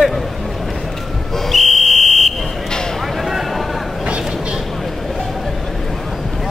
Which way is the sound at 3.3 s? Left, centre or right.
Centre.